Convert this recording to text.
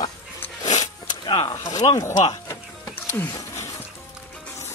啊，hap lang khwa.